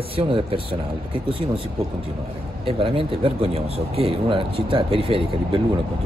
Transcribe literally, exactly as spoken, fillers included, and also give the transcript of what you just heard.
Del personale, perché così non si può continuare. È veramente vergognoso che in una città periferica di Belluno con